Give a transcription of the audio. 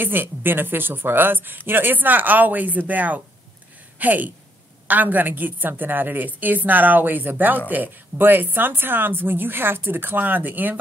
Isn't beneficial for us. You know, it's not always about, hey, I'm going to get something out of this. It's not always about that. But sometimes when you have to decline the invite,